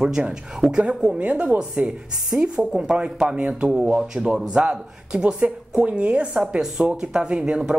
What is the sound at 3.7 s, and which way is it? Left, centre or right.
Speech, centre.